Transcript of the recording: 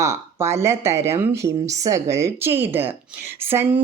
പലതരം ഹിംസകൾ ചെയ്ത്.